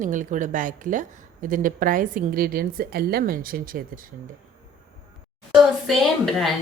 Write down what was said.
നിങ്ങൾക്കിവിടെ ബാക്കിൽ ഇതിന്റെ പ്രൈസ്, ഇൻഗ്രീഡിയൻസ് എല്ലാം മെൻഷൻ ചെയ്തിട്ടുണ്ട്. So same brand.